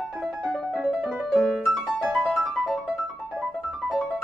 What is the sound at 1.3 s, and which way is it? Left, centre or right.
Music, centre.